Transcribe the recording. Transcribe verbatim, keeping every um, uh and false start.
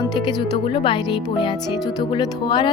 থেকে জুতোগুলো বাইরেই পড়ে আছে। জুতোগুলো ধোয়ার।